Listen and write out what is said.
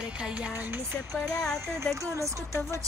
Ca ea. Mi se părea atât de cunoscută vocea.